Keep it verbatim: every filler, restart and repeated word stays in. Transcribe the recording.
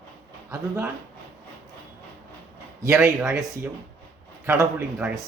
அதுதான் இறை ரகசியம், கடவுளின் ரகசியம்.